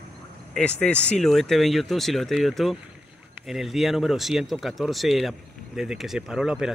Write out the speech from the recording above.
Este es Siloé TV en YouTube, Siloé TV YouTube, en el día número 114 desde que se paró la operación.